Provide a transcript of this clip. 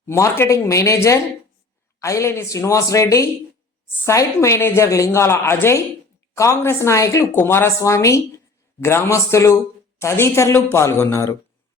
Marketing manager Aileni Srinivas Reddy, site manager Lingala Ajay, Congress నాయకులు కుమారస్వామి, గ్రామస్తులు తదితరులు పాల్గొన్నారు.